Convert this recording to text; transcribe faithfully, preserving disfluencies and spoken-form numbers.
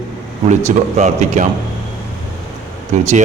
വിളിച്ച് പ്രാർത്ഥിക്കാം. തീർച്ചയായും.